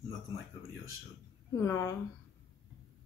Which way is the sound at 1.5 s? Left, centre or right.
Centre.